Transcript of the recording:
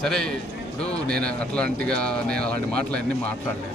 సరే, ఇప్పుడు నేను అలాంటి మాటలు అన్నీ మాట్లాడలేను.